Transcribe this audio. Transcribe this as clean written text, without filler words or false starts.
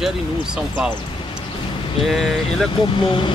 Jarinu, São Paulo. Ele acoplou